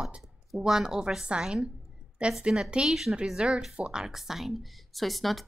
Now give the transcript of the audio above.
1 over sine. That's the notation reserved for arcsine. So it's not